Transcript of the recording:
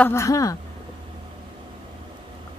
봐.